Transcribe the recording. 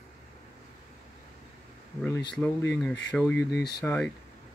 Really slowly, I'm going to show you this side.